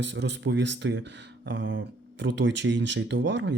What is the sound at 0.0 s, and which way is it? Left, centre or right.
Speech, right.